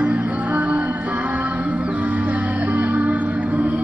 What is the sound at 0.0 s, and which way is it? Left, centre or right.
Music, right.